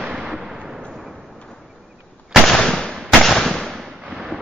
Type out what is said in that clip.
(no speech)